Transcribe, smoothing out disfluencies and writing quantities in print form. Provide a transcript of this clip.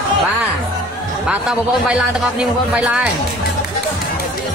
បាទ បាទ តោះបងប្អូនវាយឡើងទាំងអស់គ្នា បងប្អូនវាយឡើង។